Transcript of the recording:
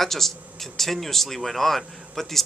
Just continuously went on, but these